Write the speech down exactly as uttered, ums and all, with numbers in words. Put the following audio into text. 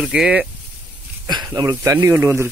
இருக்கு. நம்மளுக்கு தண்ணி கொண்டு வந்துருச்சு.